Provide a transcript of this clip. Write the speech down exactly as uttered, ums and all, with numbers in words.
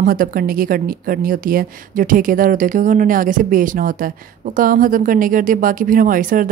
ख़त्म करने की करनी करनी होती है जो ठेकेदार होते हैं, क्योंकि उन्होंने आगे से बेचना होता है, वो काम ख़त्म करने की होती है। बाकी फिर हमारी सर।